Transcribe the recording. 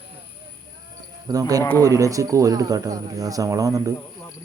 അപ്പോൾ നമുക്കതിനെ കോരിയിൽ വെച്ച് കോരി എടുക്കാം കേട്ടോ. ആസാം വളം വന്നിട്ടുണ്ട്.